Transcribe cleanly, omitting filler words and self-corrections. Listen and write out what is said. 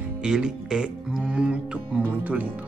Ele é muito, muito lindo.